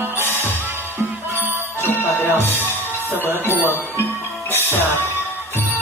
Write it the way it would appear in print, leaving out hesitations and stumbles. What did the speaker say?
ชมการรำเสมอพวง จาก